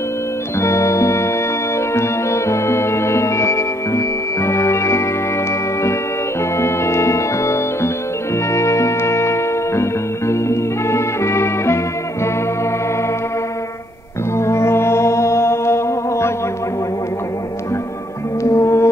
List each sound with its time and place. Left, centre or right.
0.6 s music: left
6.5 s music: left
14.3 s music: left
18.4 s music: left